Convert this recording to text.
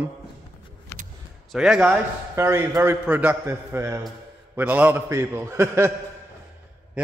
So yeah, guys, very, very productive with a lot of people.